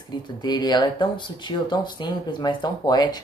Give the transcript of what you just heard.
Escrita dele, ela é tão sutil, tão simples, mas tão poética.